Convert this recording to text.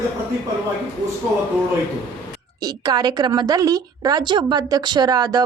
ಪ್ರತಿಫಲವಾಗಿ POCSO ಅವತ್ತು ಹೊರಡೋಯ್ತು. ಈ ಕಾರ್ಯಕ್ರಮದಲ್ಲಿ ರಾಜ್ಯ ಉಪಾಧ್ಯಕ್ಷರಾದ.